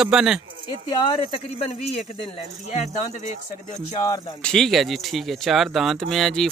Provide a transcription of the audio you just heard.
गब्बन है? ये तैयार है, तकरीबन 20 एक दिन लेंदी है। दंद वेख सकते हो, चार दंद। ठीक है जी, ठीक है, चार दांत में है जी।